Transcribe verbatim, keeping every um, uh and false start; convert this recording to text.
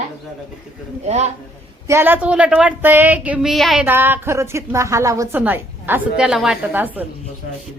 या. त्यालाच उलट वाटतंय की मी आहे ना खरंच इथनं हलावच नाही, असं त्याला वाटत असल.